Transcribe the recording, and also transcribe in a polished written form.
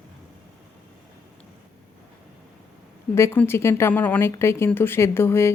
দেখুন চিকেনটা আমার অনেকটাই কিন্তু সেদ্ধ হয়ে।